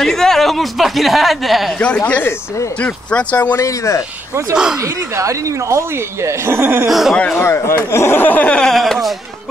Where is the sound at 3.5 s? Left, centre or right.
Left.